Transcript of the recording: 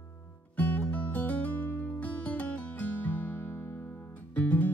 (no speech)